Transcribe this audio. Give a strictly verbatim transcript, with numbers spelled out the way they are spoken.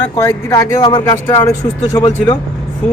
কয়েকদিন আগেও আমার গাছটা অনেক সুস্থ সবল ছিল। ফুল।